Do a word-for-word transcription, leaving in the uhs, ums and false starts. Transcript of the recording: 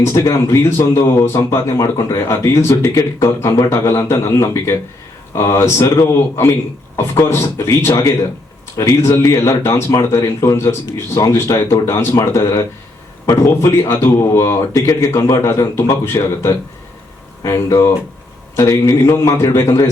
Instagram reels ಒಂದು ಸಂಪಾದನೆ ಮಾಡ್ಕೊಂಡ್ರೆ ಆ reels ticket convert ಆಗಲ್ಲ ಅಂತ ನನ್ನ ನಂಬಿಕೆ. Sir, I mean, of course reach ಆಗಿದೆ. ರೀಲ್ಸ್ ಅಲ್ಲಿ ಎಲ್ಲರೂ ಡಾನ್ಸ್ ಮಾಡ್ತಾರೆ, ಇನ್ಫ್ಲೂಯೆನ್ಸರ್ಸ್ ಸಾಂಗ್ಸ್ ಇಷ್ಟ ಆಯ್ತು, ಡಾನ್ಸ್ ಮಾಡ್ತಾ ಇದಾರೆ. ಬಟ್ ಹೋಪ್ಫುಲಿ ಅದು ಟಿಕೆಟ್ಗೆ ಕನ್ವರ್ಟ್ ಆದ್ರೆ ನಂಗೆ ತುಂಬಾ ಖುಷಿ ಆಗುತ್ತೆ. ಆ್ಯಂಡ್ ಅದೇ ಇನ್ನೊಂದು ಮಾತು ಹೇಳ್ಬೇಕಂದ್ರೆ.